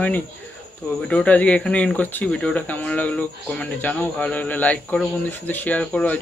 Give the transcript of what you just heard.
হয়নি। তো ভিডিওটা আজকে এখানে এন্ড করছি। ভিডিওটা কেমন লাগলো কমেন্টে জানাও, ভালো লাগলে লাইক করো, বন্ধুদের সাথে শেয়ার করো। আর